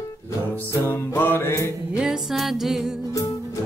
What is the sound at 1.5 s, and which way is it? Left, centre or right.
Music, left.